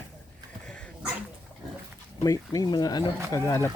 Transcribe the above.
May mga ano, kagala.